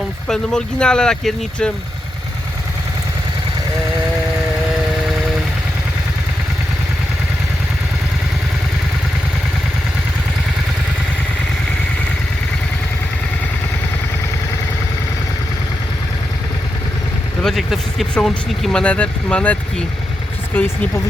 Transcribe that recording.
W pełnym oryginale lakierniczym. Zobaczcie, jak te wszystkie przełączniki, manetki, wszystko jest.